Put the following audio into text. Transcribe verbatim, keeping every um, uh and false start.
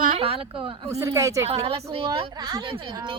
పాలకోవా, ఉసిరికాయ చట్నీ. పాలకోవా.